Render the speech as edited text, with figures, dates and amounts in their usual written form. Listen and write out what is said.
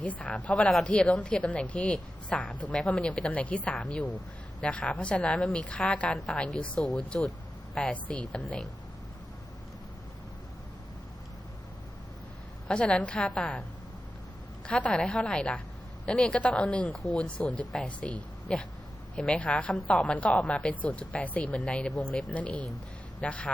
ที่ 3 เพราะเวลาเราเทียบต้องเทียบตำแหน่งที่ 3 ถูกไหมเพราะมันยังเป็นตำแหน่งที่ 3 อยู่นะคะ เพราะฉะนั้นมันมีค่าการต่างอยู่ 0.84 ตำแหน่ง เพราะฉะนั้นค่าต่างได้เท่าไหร่ล่ะ นักเรียนก็ต้องเอา1คูณ 0.84 เนี่ย เห็นไหมคะคำตอบมันก็ออกมาเป็น 0.84 เหมือนในวงเล็บนั่นเองนะคะ